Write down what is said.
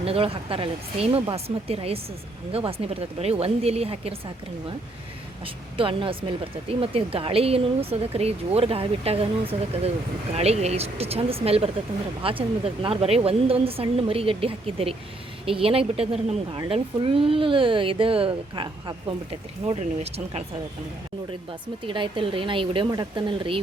ಅನ್ನದೊಳಗೆ ಹಾಕ್ತಾರಲ್ಲ, same basmati rice ಹಂಗೆ ವಾಸನೆ ಬರ್ತೈತೆ. ಬರೀ ಒಂದು ಎಲೆ ಹಾಕಿದ್ರೆ ಸಾಕ್ರಿ ನೀವು, ಅಷ್ಟು ಅನ್ನ ಸ್ಮೆಲ್ ಬರ್ತೈತಿ. ಮತ್ತು ಗಾಳಿ ಏನೂ ಸದಕ್ಕೆ ರೀ, ಜೋರು ಗಾಳಿ ಬಿಟ್ಟಾಗನೂ ಸದಕ್ಕೆ ಅದು ಗಾಳಿಗೆ ಎಷ್ಟು ಚಂದ ಸ್ಮೆಲ್ ಬರ್ತೈತೆ ಅಂದ್ರೆ ಭಾಳ ಚಂದ ಬರ್ತೈತೆ. ನಾನು ಬರೀ ಒಂದು ಒಂದು ಸಣ್ಣ ಮರಿಗಡ್ಡೆ ಹಾಕಿದ್ದೆ ರೀ. ಈಗ ಏನಾಗಿಬಿಟ್ಟಂದ್ರೆ ನಮ್ಮ ಗಾರ್ಡನ್ ಫುಲ್ ಇದು ಹಾಕ್ಕೊಂಡ್ಬಿಟ್ಟೈತೆ ರೀ. ನೋಡಿರಿ ನೀವು ಎಷ್ಟು ಚಂದ ಕಾಣಿಸತೈತೆ ನಮ್ಗೆ. ನೋಡಿರಿ, ಇದು ಬಾಸ್ಮತಿ ಗಿಡ ಐತಲ್ಲ ರೀ, ನಾ ಈ ವಿಡಿಯೋ ಮಾಡಾಕ್ತಾನಲ್ಲ ರೀ.